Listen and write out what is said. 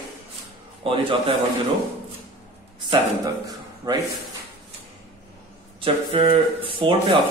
और ये जाता है 107 तक, राइट। चैप्टर 4 पे।